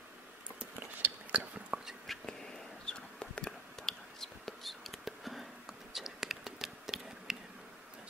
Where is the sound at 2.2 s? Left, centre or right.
Centre.